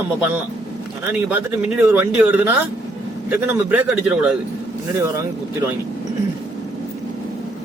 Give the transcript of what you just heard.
நம்ம பண்ணலாம். ஆனால் நீங்கள் பார்த்துட்டு முன்னாடி ஒரு வண்டி வருதுன்னா டக்கு நம்ம பிரேக் அடிச்சிடக்கூடாது. முன்னாடி வரவங்க குத்திடுவாங்க.